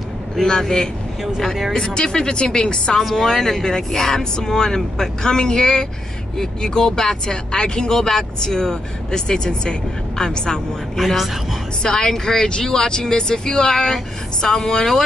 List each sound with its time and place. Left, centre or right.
0.4 s speech: centre
2.0 s speech: centre
11.0 s a woman's voice: centre
11.8 s speech: centre